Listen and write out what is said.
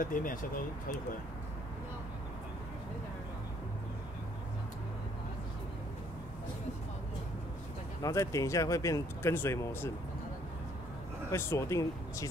再点两下，它就回来。然后再点一下会变跟随模式嘛，会锁定其。